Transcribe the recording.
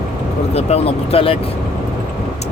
Kurde, pełno butelek.